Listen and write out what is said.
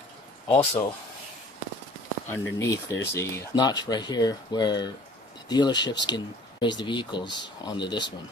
Also, underneath there's a notch right here where the dealerships can raise the vehicles onto this one.